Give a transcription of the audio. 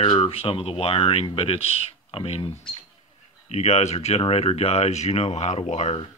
Some of the wiring, but it's, I mean, you guys are generator guys, you know how to wire.